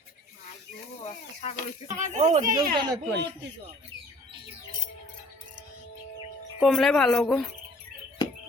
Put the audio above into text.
কমলে ভালো গো।